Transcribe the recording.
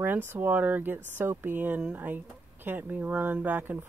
Rinse water gets soapy and I can't be running back and